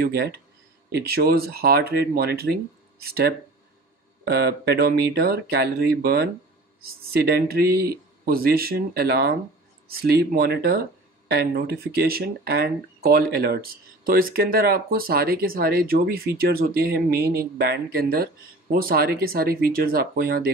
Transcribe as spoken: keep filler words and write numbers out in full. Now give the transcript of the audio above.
You get. It shows heart rate monitoring, step, uh, pedometer, calorie burn, sedentary position alarm, sleep monitor and notification and call alerts. तो इसके अंदर आपको सारे के सारे जो भी फीचर्स होते हैं मेन एक बैंड के अंदर, वो सारे के सारे फीचर्स आपको यहाँ।